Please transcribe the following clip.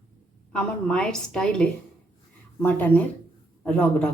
আমার মায়ের স্টাইলে মাটনের রগড়া।